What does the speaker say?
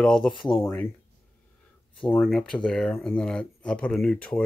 All the flooring up to there, and then I put a new toilet.